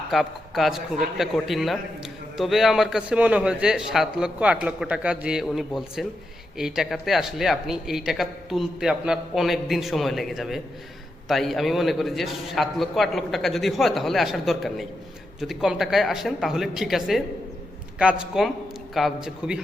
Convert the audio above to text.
কাজ খুব একটা কঠিন না। তবে আমার কাছে মনে হয় যে 7 লক্ষ 8 লক্ষ টাকা যে উনি বলছেন, এই টাকাতে আসলে আপনি এই টাকা তুলতে আপনার অনেক দিন সময় লেগে যাবে। তাই আমি মনে করি যে 7 লক্ষ 8 লক্ষ টাকা যদি হয় তাহলে আসার দরকার নেই। যদি কম টাকায় আসেন তাহলে ঠিক আছে, কাজ কম, কাজ খুবই।